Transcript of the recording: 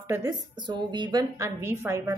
After this, so V1 and V5 are